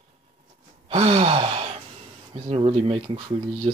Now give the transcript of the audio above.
Isn't really making food, you just